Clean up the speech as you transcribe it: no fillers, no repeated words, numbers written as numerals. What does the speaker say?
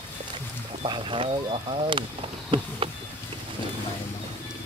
បាល់ហើយអស់ហើយ។ ម៉ែមក។